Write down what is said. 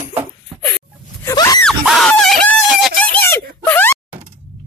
Oh my god, it's a chicken!